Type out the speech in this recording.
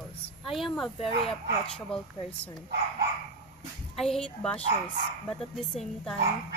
I am a very approachable person. I hate bashers, but at the same time,